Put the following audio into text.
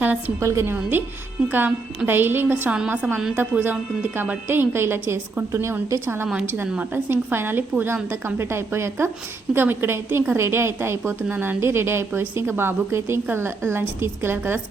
చాలా సింపుల్గానే ఉంది. ఇంకా డైలీ ఇంకా శ్రావణ మాసం అంతా పూజ ఉంటుంది కాబట్టి ఇంకా ఇలా చేసుకుంటూనే ఉంటే చాలా మంచిదన్నమాట. సో ఇంక ఫైనల్లీ పూజ అంతా కంప్లీట్ అయిపోయాక ఇంకా ఇక్కడైతే ఇంకా రెడీ అయితే అయిపోతున్నానండి. రెడీ అయిపోయేసి ఇంకా బాబుకి అయితే ఇంకా లంచ్ తీసుకెళ్ళారు కదా.